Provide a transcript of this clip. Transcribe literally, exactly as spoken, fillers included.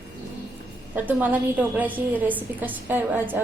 तर तुम्हाला मी ढोकळ्याची रेसिपी कशी काय.